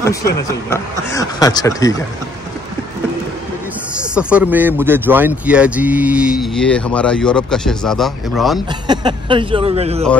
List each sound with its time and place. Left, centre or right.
0.0 s speech: centre
4.1 s speech: centre
8.8 s speech: centre